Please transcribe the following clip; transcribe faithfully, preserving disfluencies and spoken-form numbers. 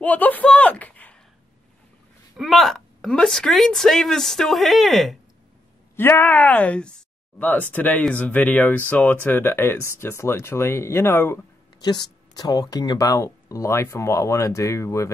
What the fuck? My, my screensaver's still here! Yes! That's today's video sorted. It's just literally, you know, just talking about life and what I want to do with it.